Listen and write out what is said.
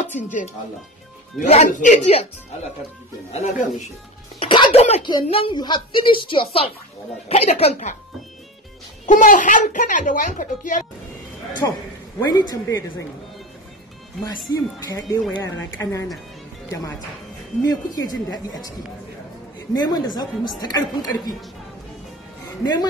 In jail. Allah. You are an idiot. Allah ka tafi kenan. Ana ga mishi. Ka gama kenan, you have finished yourself. Kai da kanka. Kuma har kana da wayan ka ɗauki. To, wani tambaya da zan yi. Masu yin fyaɗe wa yara ƙanana da mata, me kuke jin daɗi a ciki? Neman da za ku yi musu ta ƙarfin ƙarfi. Neman.